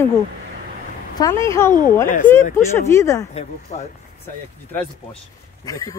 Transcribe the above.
Fala aí, Raul. Olha aqui, puxa vida. Vou sair aqui de trás do poste. Isso aqui.